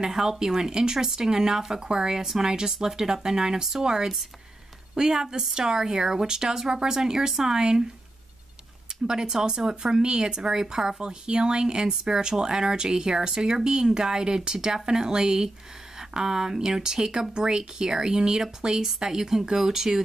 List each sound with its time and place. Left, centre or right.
0.1 s speech: centre
0.4 s speech: centre
2.7 s speech: centre
9.0 s speech: right